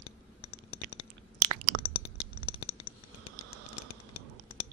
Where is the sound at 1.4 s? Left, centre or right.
Right.